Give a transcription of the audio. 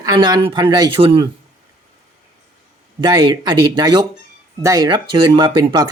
อนันต์พันไรชุน ได้อดีตนายกได้รับเชิญมาเป็นประ